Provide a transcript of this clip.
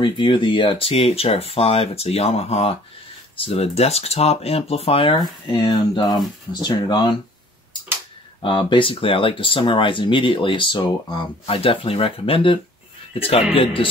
Review the THR5. It's a Yamaha sort of a desktop amplifier, and let's turn it on. Basically, I like to summarize immediately, so I definitely recommend it. It's got good